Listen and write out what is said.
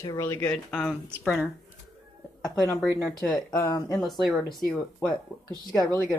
To a really good sprinter. I plan on breeding her to Endless Lyra to see what, because she's got a really good